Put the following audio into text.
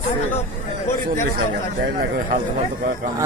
40,000, 1.5 লাখ। হালকা ফালতু করা কাম।